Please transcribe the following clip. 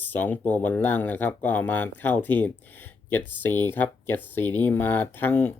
2 ตัวบนล่างนะครับ ก็มาเข้าที่ 74 ครับ 74 นี้มาทั้ง